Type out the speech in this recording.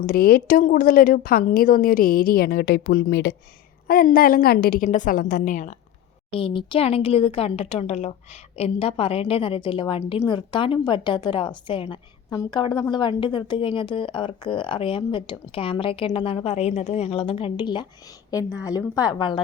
ഏറ്റവും കൂടുതലൊരു ഭംഗി തോന്നിയ ഒരു ഏരിയയാണ് കേട്ടോ ഈ പുൽമേട്. അതെന്തായാലും കണ്ടിരിക്കേണ്ട സ്ഥലം തന്നെയാണ്. എനിക്കാണെങ്കിൽ ഇത് കണ്ടിട്ടുണ്ടല്ലോ, എന്താ പറയേണ്ടതെന്ന് അറിയത്തില്ല. വണ്ടി നിർത്താനും പറ്റാത്തൊരവസ്ഥയാണ്. നമുക്കവിടെ നമ്മൾ വണ്ടി നിർത്തി കഴിഞ്ഞാൽ അത് അവർക്ക് അറിയാൻ പറ്റും. ക്യാമറയൊക്കെ ഉണ്ടെന്നാണ് പറയുന്നത്, ഞങ്ങളൊന്നും കണ്ടില്ല. എന്നാലും വളരെ.